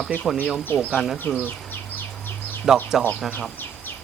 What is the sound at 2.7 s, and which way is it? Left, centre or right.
Speech, centre.